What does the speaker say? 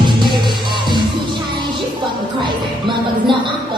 2 Chainz, you fucking crazy. Motherfuckers know I'm.